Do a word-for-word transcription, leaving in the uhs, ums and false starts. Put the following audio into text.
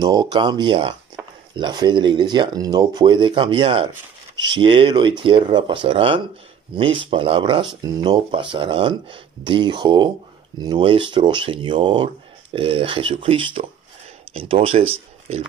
No cambia. La fe de la iglesia no puede cambiar. Cielo y tierra pasarán, mis palabras no pasarán, dijo nuestro Señor eh, Jesucristo. Entonces, el